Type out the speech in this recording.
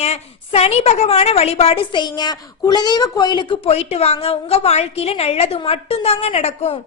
சனி பகவான வழிபாடு செய்யுங்க. குலதெய்வ கோயிலுக்கு போயிட்டு வாங்க. உங்க வாழ்க்கையில நல்லது மட்டும்தாங்க நடக்கும்.